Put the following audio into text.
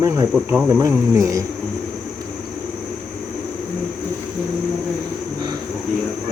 แม่งหายปวดท้องแต่แม่งเหนื่อย บางที